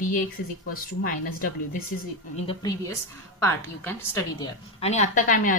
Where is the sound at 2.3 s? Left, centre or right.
Centre.